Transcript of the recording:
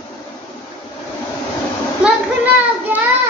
मैं खाना हो गया।